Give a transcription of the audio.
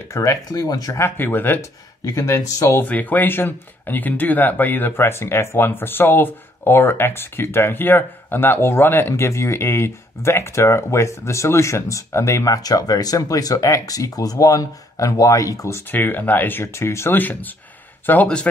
Correctly, once you're happy with it, you can then solve the equation, and you can do that by either pressing F1 for solve or execute down here, and that will run it and give you a vector with the solutions, and they match up very simply. So x equals 1 and y equals 2, and that is your two solutions. So I hope this